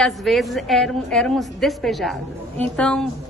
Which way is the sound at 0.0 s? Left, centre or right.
Centre.